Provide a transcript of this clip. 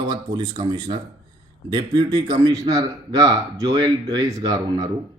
Police commissioner. Deputy కమిషనర్గా Joel days గారు ఉన్నారు.